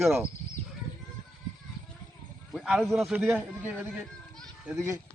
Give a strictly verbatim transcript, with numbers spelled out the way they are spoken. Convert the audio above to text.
করো। ওই আরেকজন আছে, এদিকে এদিকে এদিকে এদিকে।